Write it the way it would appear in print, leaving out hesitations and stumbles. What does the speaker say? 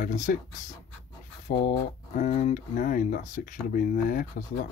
and 6, 4 and 9. That 6 should have been there because that